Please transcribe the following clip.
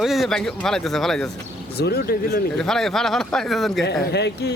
ওই যে ফালাইতেছে ফালাইতেছে। জোরে উঠে দিল নাকি? ফালাই ফালা ফালা ফালাইতেছেন কে? হ্যাঁ কি।